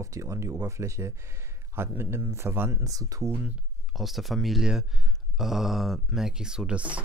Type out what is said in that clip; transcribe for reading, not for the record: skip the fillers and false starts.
An die Oberfläche. Hat mit einem Verwandten zu tun aus der Familie. Merke ich so, dass